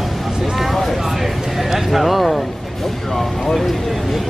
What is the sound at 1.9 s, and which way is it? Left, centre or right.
Speech, centre.